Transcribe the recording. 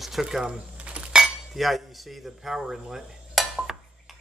Took the IEC, the power inlet.